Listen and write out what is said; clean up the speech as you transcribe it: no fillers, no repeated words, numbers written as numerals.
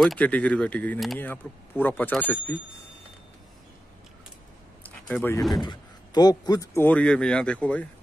कोई कैटेगरी वैटेगरी नहीं है यहाँ पर, पूरा 50 HP है भाई ये ट्रैक्टर। तो कुछ और ये मैं यहाँ देखो भाई।